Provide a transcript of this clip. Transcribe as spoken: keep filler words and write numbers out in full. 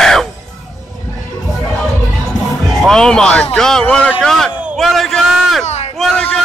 Oh my God, what a guy! What a guy! What a guy!